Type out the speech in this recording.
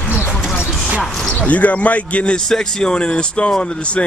You got Mike getting his sexy on and installing at the same.